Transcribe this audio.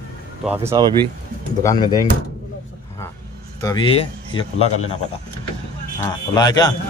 तो हाफिज़ साहब अभी दुकान में देंगे। हाँ तो अभी ये खुला कर लेना पता। हाँ खुला है क्या?